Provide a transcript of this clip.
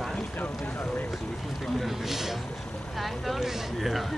Yeah.